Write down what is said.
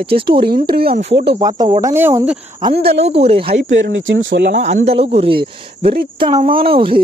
Just ஒரு interview and photo பார்த்த உடனே வந்து அந்த அளவுக்கு ஒரு ஹைப் ஏறுனுச்சுன்னு சொல்லலாம். அந்த அளவுக்கு ஒரு வெறித்தனமான ஒரு